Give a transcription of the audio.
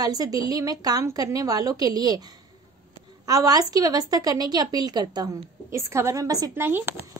से दिल्ली में काम करने वालों के लिए आवास की व्यवस्था करने की अपील करता हूं। इस खबर में बस इतना ही।